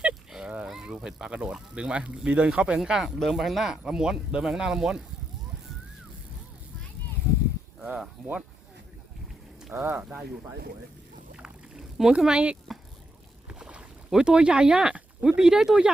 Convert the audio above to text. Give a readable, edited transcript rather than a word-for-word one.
เออดูเผ็ดปลากระโดด ดึงไปบีเดินเข้าไปข้างๆเดินไปข้างหน้าแล้วม้วน เดินไปข้างหน้าแล้วม้วน เออ ม้วน เออ ได้อยู่ซ้ายสวย หมุนขึ้นมาอีกโอ้ยตัวใหญ่อะโอ้ยบีได้ตัวใหญ่